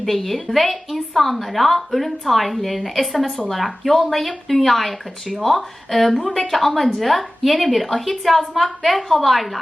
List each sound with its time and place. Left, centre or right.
0.0 s a woman's voice: centre